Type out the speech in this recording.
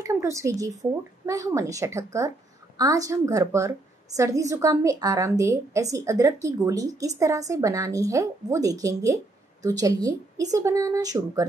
Welcome to Shreeji food. मैं हूं मनीषा ठक्कर। आज हम घर पर सर्दी जुकाम में आरामदेह ऐसी अदरक की गोली किस तरह से बनानी है वो देखेंगे। तो चलिए इसे बनाना शुरू करते।